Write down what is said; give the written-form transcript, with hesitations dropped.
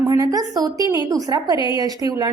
म्हणत असतो. तिने दुसरा पर्यायच ठेवला.